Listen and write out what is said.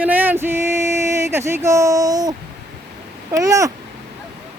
Yun na yan, si Kasiko. Wala.